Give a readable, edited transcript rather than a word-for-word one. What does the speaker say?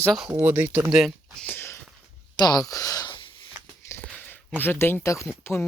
Заходить туди. Так. Уже день так.